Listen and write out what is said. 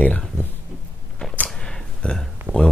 啦。我用。